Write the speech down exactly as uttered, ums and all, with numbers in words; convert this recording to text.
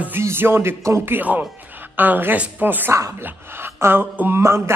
Vision de conquérant, en responsable, en mandat.